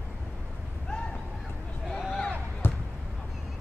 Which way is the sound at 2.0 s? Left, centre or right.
Centre.